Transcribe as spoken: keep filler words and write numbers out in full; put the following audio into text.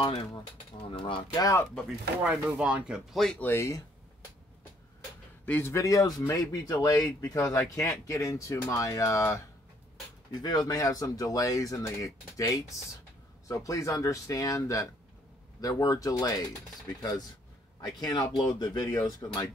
On and on and rock out. But before I move on completely, these videos may be delayed because I can't get into my, uh, these videos may have some delays in the dates. So please understand that there were delays because I can't upload the videos because my